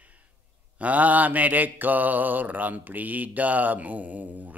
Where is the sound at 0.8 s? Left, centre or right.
Right.